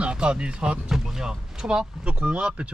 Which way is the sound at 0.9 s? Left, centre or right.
Centre.